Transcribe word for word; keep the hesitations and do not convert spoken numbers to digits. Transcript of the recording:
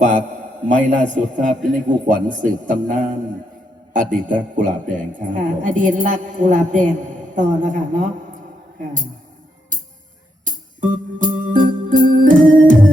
ฝากไม่ล่าสุดครับที่ในคู่ขวัญสืบตำนาน อดีตรักกุหลาบแดงครับ ค่ะ ผม อดีตรักกุหลาบแดงต่อนะคะเนาะ ค่ะ